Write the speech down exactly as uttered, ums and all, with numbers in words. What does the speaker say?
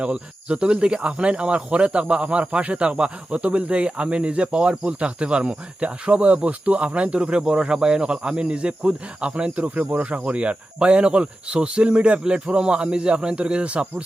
যতবিল থেকে আপনার আমার ঘরে থাকবা, আমার পাশে থাকবা, অতবিল থেকে আমি নিজে পাওয়ারফুল থাকতে পারবো। তে সব বস্তু আপনার তোর উপরে ভরসা বাইন অকল, আমি নিজে খুদ আপনার তোর উপরে ভরসা করি। আর বাইন অকল, social media platform আমি যে আপনার তোর কাছে সাপোর্ট।